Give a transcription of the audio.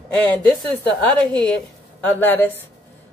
And this is the other head of lettuce.